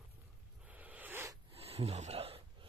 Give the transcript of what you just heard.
Dobra.